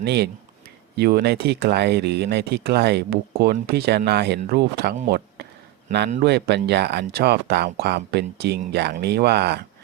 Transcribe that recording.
ณีต อยู่ในที่ไกลหรือในที่ใกล้บุคคลพิจารณาเห็นรูปทั้งหมด นั้นด้วยปัญญาอันชอบตามความเป็นจริงอย่างนี้ว่า